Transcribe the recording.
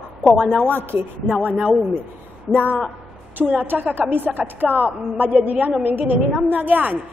Kwa wanawake na wanaume. Na tunataka kabisa katika majadiliano mengine ni namna gani.